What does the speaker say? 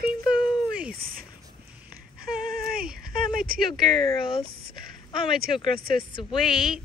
Green boys. Hi. Hi, my teal girls. Oh, my teal girl's so sweet.